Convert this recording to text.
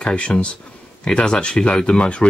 It does actually load the most